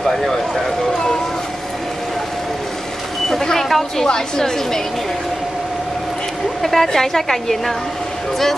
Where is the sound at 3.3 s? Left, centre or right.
Centre.